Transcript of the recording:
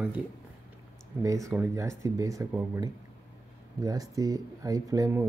ಬೇಯಿಸ್ಕೊಳ್ಳಿ, ಜಾಸ್ತಿ ಬೇಯ್ಸೋಕೆ ಹೋಗ್ಬೇಡಿ, ಜಾಸ್ತಿ ಹೈ ಫ್ಲೇಮು.